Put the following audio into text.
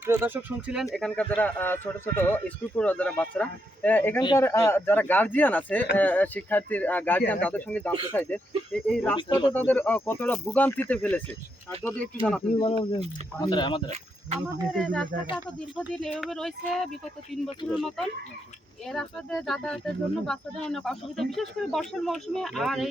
প্রিয় দর্শক শুনছিলেন এখানকার যারা ছোট ছোট স্কুল পড়ুয়া যারা বাচ্চারা, এখানকার যারা গার্জিয়ান আছে, শিক্ষার্থীর গার্জিয়ান, তাদের সঙ্গে জানতে চাই যে এই রাস্তাটা তাদের কতটা ভোগান্তিতে ফেলেছে, আর যদি একটু জানাতেন। আমাদের এই রাস্তাটা তো দীর্ঘদিন এভাবে রয়েছে, বিগত 3 বছরের মতন। এই রাস্তাতে যাতায়াতের জন্য বাচ্চাদের অনেক অসুবিধা, বিশেষ করে বর্ষার মৌসুমে। আর এই